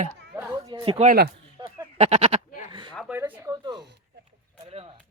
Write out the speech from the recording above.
शिकवायला. हा, पहिला शिकवतो.